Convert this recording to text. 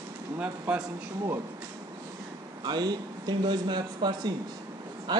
Um método parseInt chama o outro. Aí tem dois métodos parseInt. Aí